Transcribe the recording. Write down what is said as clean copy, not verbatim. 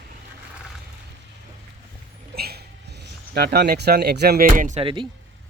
Tata Nexon XM variant sir ఇది.